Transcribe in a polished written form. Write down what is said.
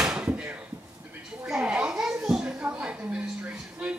Down. The majority of justices said the Biden administration went